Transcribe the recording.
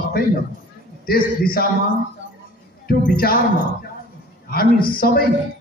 सक्दैन। त्यस दिशामा, त्यो विचारमा हामी सबै।